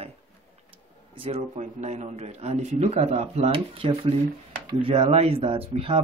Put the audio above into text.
0.900. And if you look at our plan carefully, you realize that we have